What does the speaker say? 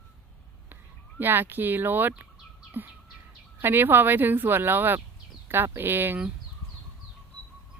อยากขี่รถ คราวนี้พอไปถึงสวนแล้วแบบกลับเอง